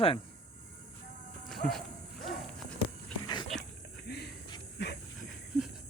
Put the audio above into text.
San.